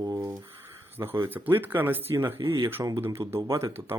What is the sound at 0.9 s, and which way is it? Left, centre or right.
A man's voice, right.